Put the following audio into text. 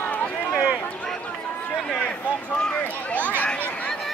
Jimmy，Jimmy，放鬆啲。